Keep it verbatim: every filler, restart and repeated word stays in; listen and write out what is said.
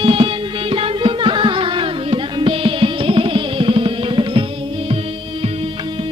விளம்புமா விளம்பே.